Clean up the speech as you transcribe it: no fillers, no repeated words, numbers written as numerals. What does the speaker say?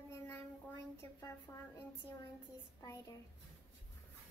And I'm going to perform Incy Wincy Spider.